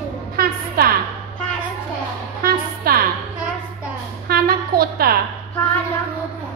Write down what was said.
Pasta. Pasta. Pasta. Pasta. Panna cotta. Panna cotta.